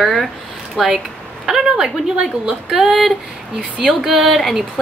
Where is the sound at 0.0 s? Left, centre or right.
Centre.